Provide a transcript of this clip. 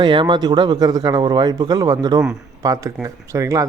ஏமாற்றி கூட விற்கிறதுக்கான ஒரு வாய்ப்புகள் வந்துடும், பார்த்துக்குங்க. சரிங்களா?